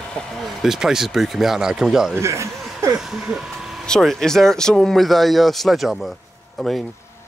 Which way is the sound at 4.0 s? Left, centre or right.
Centre.